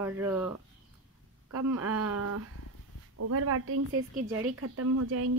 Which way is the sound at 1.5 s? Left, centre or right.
Right.